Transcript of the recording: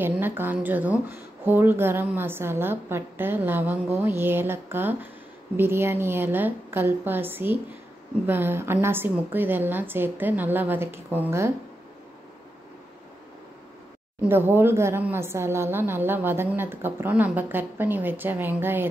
எண்ணெய் காஞ்சதும் ஹோல் கரம் மசாலா, பட்டை, லவங்கம், ஏலக்காய், பிரியாணி இலை, கல்பாசி, அன்னாசி முக்கு இதெல்லாம் சேர்த்து நல்லா வதக்கிக்கோங்க. இந்த ஹோல் கரம் மசாலாலாம் நல்லா வதங்கினதுக்கப்புறம் நம்ம கட் பண்ணி வச்ச வெங்காயத்தை.